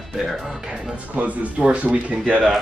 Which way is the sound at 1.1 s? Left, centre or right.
Right.